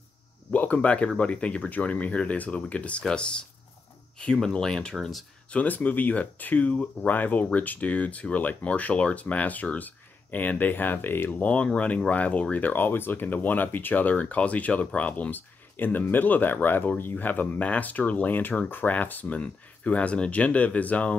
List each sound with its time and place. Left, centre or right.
0.5 s speech: left
5.5 s speech: left
11.3 s speech: left